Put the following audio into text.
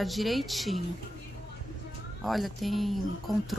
Direitinho. Olha, tem controle.